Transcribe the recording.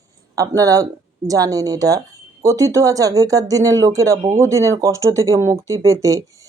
আপনারা জানেন এটা। কথিত আছে আগেকার দিনের লোকেরা বহুদিনের কষ্ট থেকে মুক্তি পেতে।